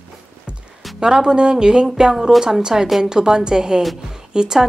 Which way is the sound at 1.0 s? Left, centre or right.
Centre.